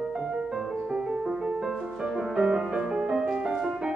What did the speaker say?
(no speech)